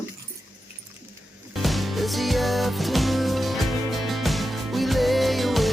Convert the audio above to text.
As the afternoon we lay awake.